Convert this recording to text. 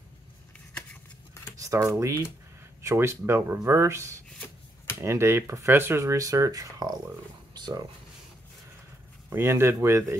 Starly, Choice Belt Reverse, and a Professor's Research Holo. So we ended with a